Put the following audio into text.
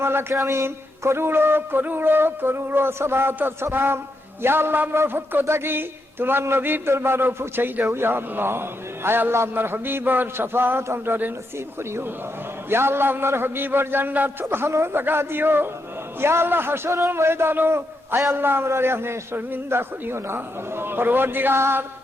আকরামিন, করুড় করুড় করুড় সালাত সালাম ইয়া আল্লাহ আমরার পক্ষ থাকি তুমার নবীর দরবারো পৌঁছাই দেও ইয়া আল্লাহ। আয় আল্লাহ, আপনার হাবিবর শাফাআত আমরারে নসিব করিও। ইয়া আল্লাহ, আপনার হাবিবর ঝান্ডার তলখানো জাগা দিও। ইয়া আল্লাহ, হাশরর ময়দানো আয় আল্লাহ, আমরারে আপনে শর্মিন্দা করিও না। পরওয়ারদিগার,